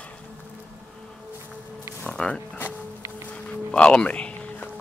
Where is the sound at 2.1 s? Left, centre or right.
Centre.